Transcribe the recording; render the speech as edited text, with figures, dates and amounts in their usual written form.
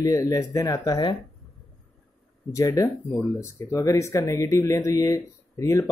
Less than आता है Z modulus के। तो अगर इसका नेगेटिव लें तो ये रियल।